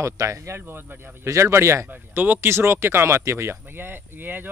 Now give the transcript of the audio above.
होता है? रिजल्ट बहुत बढ़िया भैया। रिजल्ट बढ़िया है। तो वो किस रोग के काम आती है भैया? भैया ये जो।